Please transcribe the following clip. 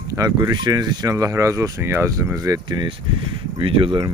Ha, görüşleriniz için Allah razı olsun. Yazdığınız, ettiniz, videolarımı.